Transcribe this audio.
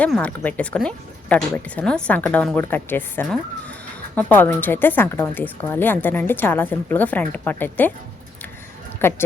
Mark పెట్టేసుకొని డాట్లు పెట్టేసాను. సంక down కూడా కట్ చేస్తాను. పావు ఇంచ్ అయితే సంక డౌన్ తీసుకోవాలి. అంతేనండి, చాలా సింపుల్గా ఫ్రంట్ పార్ట్ అయితే కట్.